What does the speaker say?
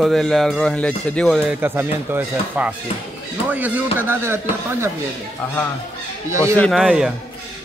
Del arroz en leche, digo, del casamiento ese es fácil. No, yo sigo un canal de la tía Toña, fíjese. Ajá. Y cocina ella.